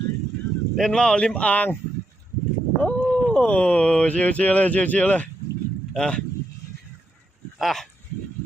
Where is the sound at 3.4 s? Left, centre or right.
Centre.